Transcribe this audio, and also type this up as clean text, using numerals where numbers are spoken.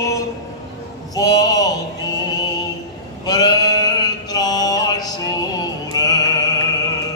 Volto para trás chorando.